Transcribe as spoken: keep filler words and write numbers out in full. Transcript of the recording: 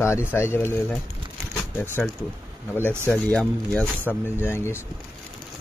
सारी size available है, X L to double X L, M, S सब मिल जाएंगे।